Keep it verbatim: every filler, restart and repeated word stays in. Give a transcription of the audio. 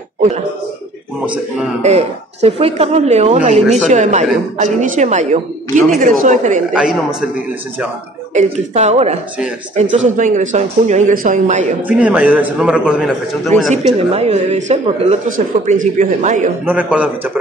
Hola. ¿Cómo se, no, no, no. Eh, se fue Carlos León al No, ingresó el inicio de mayo. Al gerente, sí. inicio de mayo. ¿Quién No me ingresó de equivoco. gerente? Ahí nomás el licenciado Antonio. El que está ahora. Sí, el que está. Entonces no ingresó en junio, ingresó en mayo. Fines de mayo debe ser, no me recuerdo bien la fecha. No tengo bien la fecha, Principios de mayo debe ser, porque el otro se fue a principios de mayo. No recuerdo la fecha, pero